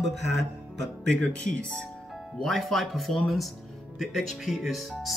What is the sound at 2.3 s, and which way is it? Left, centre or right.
Speech, centre.